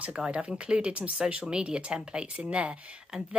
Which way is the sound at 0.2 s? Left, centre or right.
Right.